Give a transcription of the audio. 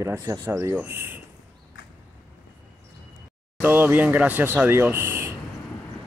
Gracias a Dios. Todo bien, gracias a Dios.